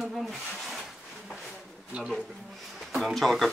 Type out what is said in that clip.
Надолго. Для начала как.